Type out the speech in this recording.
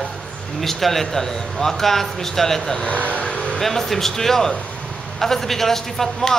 משתלט עליהם, או הכעס משתלט עליהם, והם עושים שטויות. אבל זה בגלל השטיפת מוח.